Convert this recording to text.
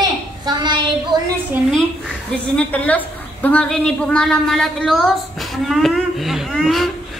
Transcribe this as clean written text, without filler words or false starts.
Sama ibu nih sini, di sini terus dengerin ibu malam-malam terus. Tenang.